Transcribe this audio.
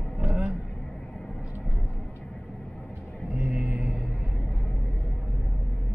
E.